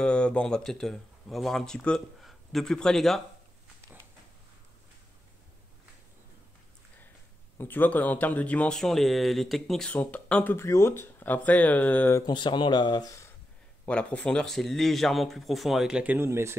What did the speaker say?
Bon, on va peut-être on va voir un petit peu de plus près, les gars. Donc tu vois qu'en termes de dimension, les Technics sont un peu plus hautes. Après, concernant la profondeur, c'est légèrement plus profond avec la Kenwood, mais